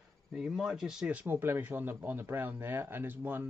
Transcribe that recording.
Now you might just see a small blemish on the brown there, and there's one